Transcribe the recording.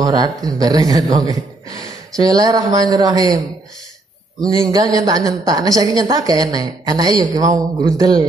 Ora barengan wong. Bismillahirrahmanirrahim. Meninggal nyentak-nyentak. Nek saiki nyentak gak enek. Enake ya ki mau grundel.